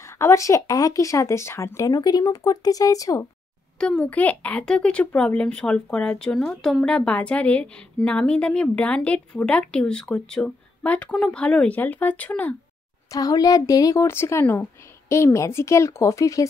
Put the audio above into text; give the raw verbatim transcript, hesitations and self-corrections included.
আবার সে একই সাথে সানট্যানওকে রিমুভ করতে চাইছো। তো মুখে এত কিছু প্রবলেম সলভ করার জন্য তোমরা বাজারের নামি দামি branded product use করছো, বাট কোনো ভালো রেজাল্ট পাচ্ছ না। তাহলে আর দেরি করছো কেন? এই magical coffee face.